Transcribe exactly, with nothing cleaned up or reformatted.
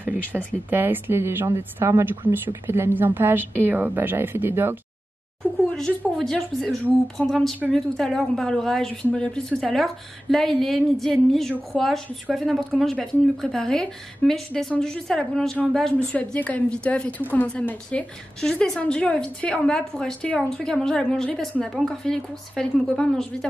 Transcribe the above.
Il fallait que je fasse les textes, les légendes, et cetera. Moi du coup je me suis occupée de la mise en page et euh, bah, j'avais fait des docs. Coucou, juste pour vous dire, je vous, je vous prendrai un petit peu mieux tout à l'heure, on parlera et je filmerai plus tout à l'heure. Là il est midi et demi je crois, je suis coiffée n'importe comment, j'ai pas fini de me préparer. Mais je suis descendue juste à la boulangerie en bas, je me suis habillée quand même vite et tout, commencé à me maquiller. Je suis juste descendue euh, vite fait en bas pour acheter un truc à manger à la boulangerie parce qu'on n'a pas encore fait les courses, il fallait que mon copain mange vite.